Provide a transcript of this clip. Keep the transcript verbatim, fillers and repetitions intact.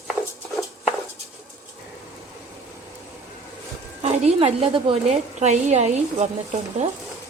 അരി നല്ലതുപോലെ ഡ്രൈ ആയി വന്നിട്ടുണ്ട്.